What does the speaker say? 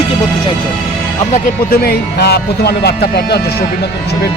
কি বলতে চাইছেন? আপনাকে প্রথমেই প্রথম আলো বার্তা পর্দা অজস্র অভিনন্দন, শুভেচ্ছা।